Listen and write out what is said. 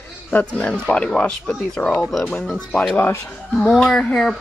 That's men's body wash, but these are all the women's body wash. More hair.